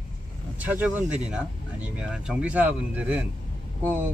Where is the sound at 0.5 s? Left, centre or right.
Centre.